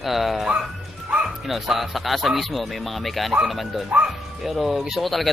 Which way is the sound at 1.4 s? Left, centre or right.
Centre.